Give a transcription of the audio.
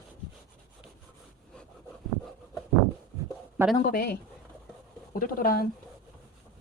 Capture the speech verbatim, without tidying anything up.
마른 헝겊에 오돌토돌한.